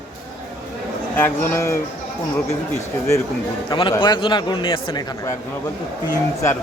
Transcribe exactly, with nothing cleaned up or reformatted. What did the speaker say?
একজনে পনেরো কেজি বিশ কেজি এরকম গুড়। তার মানে কয়েকজনের গুড় নিয়ে আসছেন এখানে? কয়েকজনে বলতে তিন চার।